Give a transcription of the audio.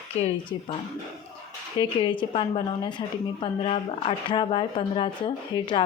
केळीचे पान. हे केळीचे पान बनवण्यासाठी मी 18 बाय 15चं हे.